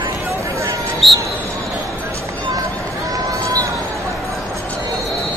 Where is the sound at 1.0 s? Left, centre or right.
Centre.